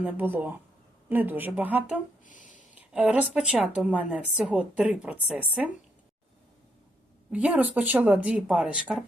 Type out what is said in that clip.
Було не дуже багато. Розпочато в мене всього три процеси. Я розпочала дві пари шкарпеток.